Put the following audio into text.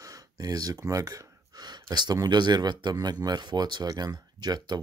Nézzük meg. Ezt amúgy azért vettem meg, mert Volkswagen Jetta.